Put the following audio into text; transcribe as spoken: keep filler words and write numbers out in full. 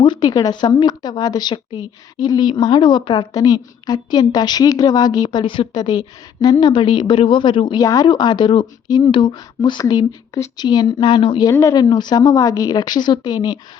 ಮೂರ್ತಿಗಳ ಸಂಯುಕ್ತವಾದ ಶಕ್ತಿ. ಇಲ್ಲಿ ಮಾಡುವ ಪ್ರಾರ್ಥನೆ ಅತ್ಯಂತ ಶೀಘ್ರವಾಗಿ ಫಲಿಸುತ್ತದೆ. ನನ್ನ ಬಳಿ ಬರುವವರು ಯಾರು ಆದರೂ ಹಿಂದೂ, ಮುಸ್ಲಿಂ, ಕ್ರಿಶ್ಚಿಯನ್, ನಾನು ಎಲ್ಲರನ್ನೂ ಸಮವಾಗಿ ರಕ್ಷಿಸುತ್ತೇನೆ.